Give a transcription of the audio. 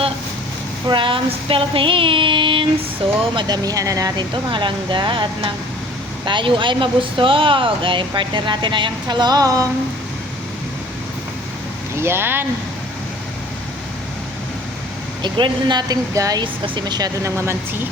From Philippines. So, madamihan na natin to mga langga at nang tayo ay mabusog. Ay, ang partner natin ay ang talong. Ayan. I-grind na natin guys kasi masyado nang mamantika.